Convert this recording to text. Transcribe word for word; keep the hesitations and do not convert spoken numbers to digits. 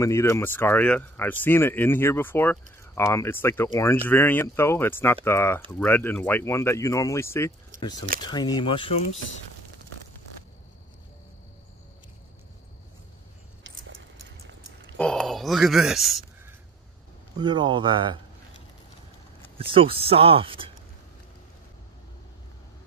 Amanita muscaria. I've seen it in here before. Um, it's like the orange variant though. It's not the red and white one that you normally see. There's some tiny mushrooms. Oh, look at this. Look at all that. It's so soft.